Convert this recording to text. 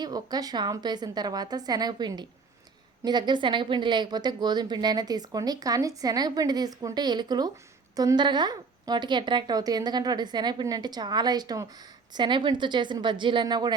ఒక షాంపూ వేసిన తర్వాత శనగపిండి, మీ దగ్గర శనగపిండి లేకపోతే గోధుమ పిండి అయినా తీసుకోండి. కానీ శనగపిండి తీసుకుంటే ఎలుకలు తొందరగా వాటికి అట్రాక్ట్ అవుతాయి. ఎందుకంటే వాటికి శనగపిండి అంటే చాలా ఇష్టం. శనగపిండితో చేసిన బజ్జీలన్నా కూడా.